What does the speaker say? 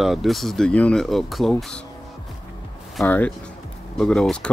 This is the unit up close. All right, look at those.